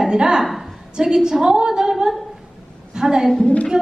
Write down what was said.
아니라 저기 저 넓은 바다의 동경.